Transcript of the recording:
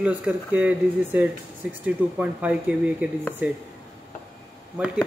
Kirloskar के DG set 62.5 kVA के DG set multi.